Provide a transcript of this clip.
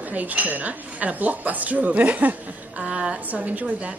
Page turner and a blockbuster of a book. So I've enjoyed that.